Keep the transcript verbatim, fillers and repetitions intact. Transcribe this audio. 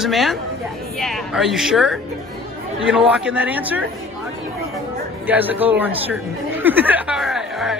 A man? Yeah. Are you sure? You gonna lock in that answer? You guys look a little uncertain. All right, all right.